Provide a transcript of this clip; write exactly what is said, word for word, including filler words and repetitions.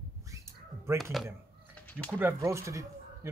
Breaking them. You could have roasted it, you